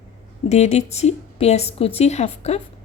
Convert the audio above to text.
দিয়ে দিচ্ছি পেঁয়াজ কুচি হাফ কাপ।